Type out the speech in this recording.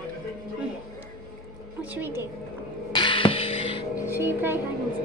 What should we do? Should we play hide and seek?